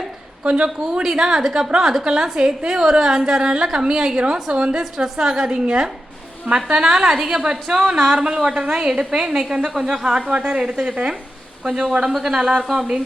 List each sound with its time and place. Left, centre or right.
0.4 s a woman's voice: right
1.1 s a woman's voice: centre
4.8 s a woman's voice: centre